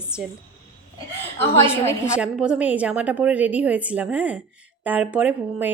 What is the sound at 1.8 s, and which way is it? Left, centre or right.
Speech, centre.